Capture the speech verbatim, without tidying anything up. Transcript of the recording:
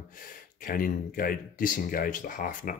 Can engage, disengage the half nut.